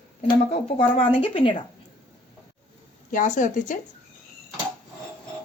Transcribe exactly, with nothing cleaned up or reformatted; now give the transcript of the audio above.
പിന്നെ നമുക്ക് ഉപ്പ് കുറവാണെങ്കിൽ പിന്നിടാം. ഗ്യാസ് കത്തിച്ച്.